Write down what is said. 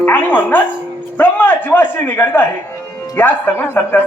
आणि म्हणूनच ब्रह्मा जीवाशी निगडित आहे. या सगुण सत्य.